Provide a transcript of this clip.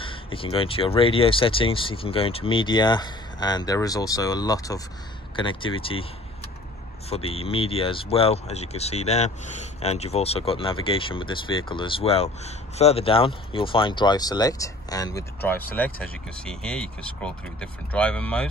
You can go into your radio settings, you can go into media, and there is also a lot of connectivity for the media as well, as you can see there. And you've also got navigation with this vehicle as well. Further down, you'll find Drive Select, and with the Drive Select, as you can see here, you can scroll through different driving modes.